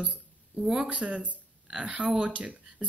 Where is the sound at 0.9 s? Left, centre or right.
Right.